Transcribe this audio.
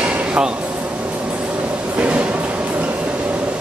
好。